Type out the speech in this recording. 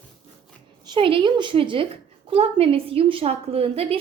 Şöyle yumuşacık, kulak memesi yumuşaklığında bir